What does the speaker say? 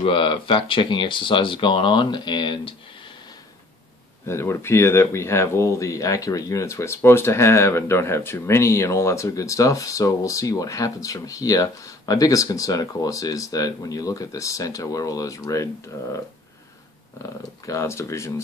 Fact-checking exercise has gone on, and it would appear that we have all the accurate units we're supposed to have and don't have too many and all that sort of good stuff. So we'll see what happens from here. My biggest concern, of course, is that when you look at the center where all those red Guards divisions